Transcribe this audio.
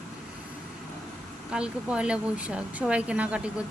কালকে পয়লা বৈশাখ, সবাই কেনাকাটি করছে।